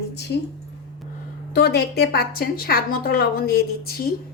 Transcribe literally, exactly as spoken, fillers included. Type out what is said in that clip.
দিচ্ছি। তো দেখতে পাচ্ছেন স্বাদ মতো লবণ দিয়ে দিচ্ছি।